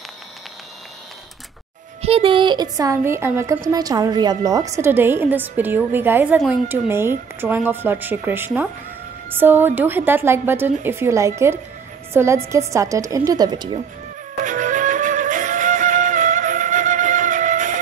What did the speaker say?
Hey there, it's Sanvi and welcome to my channel Riya Vlog. So today in this video we guys are going to make drawing of Lord Shri Krishna. So do hit that like button if you like it. So let's get started into the video.